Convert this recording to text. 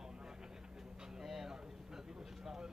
Ma questo qui ci sta.